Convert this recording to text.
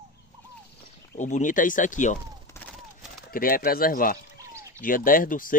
O bonito é isso aqui, ó. Criar e preservar. Dia 10 do 6.